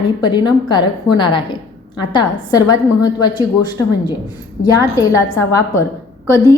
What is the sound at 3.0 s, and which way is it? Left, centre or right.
A woman's voice, centre.